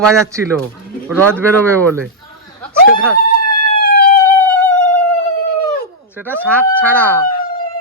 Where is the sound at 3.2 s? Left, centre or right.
Left.